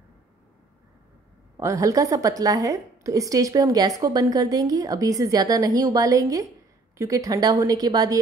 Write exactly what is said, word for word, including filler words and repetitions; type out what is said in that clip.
और हल्का सा पतला है। तो इस स्टेज पे हम गैस को बंद कर देंगे। अभी इसे ज़्यादा नहीं उबालेंगे क्योंकि ठंडा होने के बाद ये।